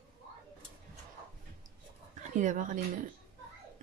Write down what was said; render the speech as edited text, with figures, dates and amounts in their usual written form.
دابا غادي.